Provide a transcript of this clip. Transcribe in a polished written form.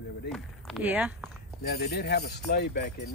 They would eat. Yeah. Now they did have a slave back in.